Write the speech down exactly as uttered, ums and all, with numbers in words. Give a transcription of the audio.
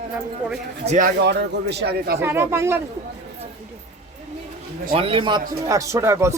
যে আগে অর্ডার করবে সে আগে কাপড় পাবে। সারা বাংলাদেশ। অনলি মাত্র একশো টাকা গজ।